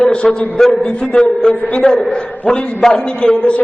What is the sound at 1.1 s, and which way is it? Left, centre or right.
A man's voice, centre.